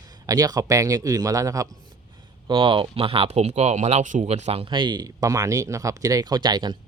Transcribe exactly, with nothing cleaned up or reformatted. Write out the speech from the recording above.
อันนี้เขาแปลงอย่างอื่นมาแล้วนะครับ ก็มาหาผมก็มาเล่าสู่กันฟังให้ประมาณนี้นะครับ จะได้เข้าใจกัน